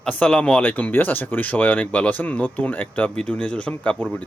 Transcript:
আসসালামু আলাইকুম বিয়াস, আশা করি সবাই অনেক ভালো আছেন। নতুন একটা ভিডিও নিয়ে চলে আসলাম কাপড় বিডি।